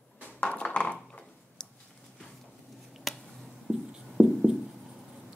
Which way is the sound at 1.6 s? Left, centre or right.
Centre.